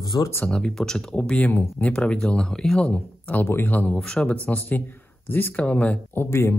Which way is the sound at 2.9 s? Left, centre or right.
Left.